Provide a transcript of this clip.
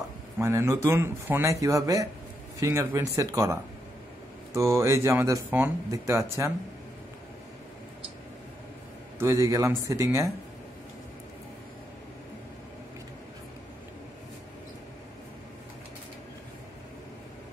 মানে নতুন ফোনে কিভাবে ফিঙ্গারপ্রিন্ট সেট করা। তো এই যে আমাদের ফোন দেখতে পাচ্ছেন, তো এই যে গেলাম সেটিংয়ে।